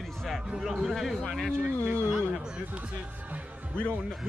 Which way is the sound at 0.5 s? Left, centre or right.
Centre.